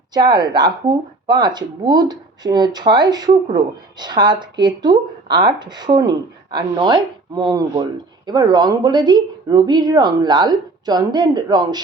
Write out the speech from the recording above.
4 রাহু, 5 বুধ, 6 শুক্র, 7 কেতু, 8 শনি আর 9 মঙ্গল। এবার রং বলে দিই। রবির রং লাল, চন্দ্রের রং।